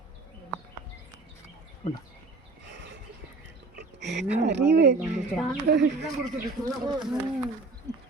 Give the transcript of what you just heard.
அறிவு.